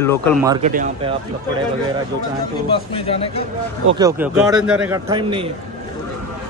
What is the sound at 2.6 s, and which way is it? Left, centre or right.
Speech, centre.